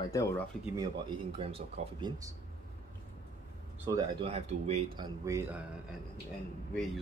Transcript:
Right, that will roughly give me about 18 grams of coffee beans, so that I don't have to wait and wait and weigh.